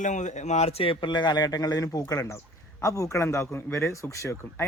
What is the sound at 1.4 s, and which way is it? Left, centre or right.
Speech, left.